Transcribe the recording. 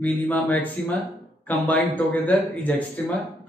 Minima, maxima combined together is extrema.